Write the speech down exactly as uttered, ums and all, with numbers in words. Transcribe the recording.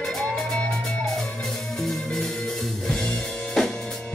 (no speech)